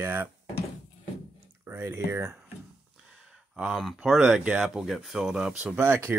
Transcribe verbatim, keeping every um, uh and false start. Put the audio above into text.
Gap right here. Um, part of that gap will get filled up. So back here.